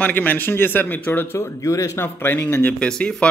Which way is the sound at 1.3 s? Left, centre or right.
Left.